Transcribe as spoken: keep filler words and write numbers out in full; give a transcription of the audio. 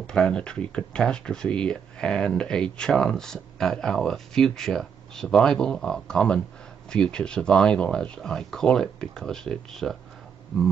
Planetary catastrophe and a chance at our future survival, our common future survival, as I call it, because it's uh,